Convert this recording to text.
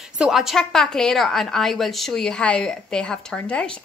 So I'll check back later and I will show you how they have turned out.